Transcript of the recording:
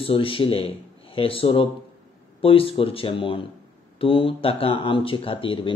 सोरशिले हे सोरोप पयस करचे म्हूण तूं ताका आमचे खातीर.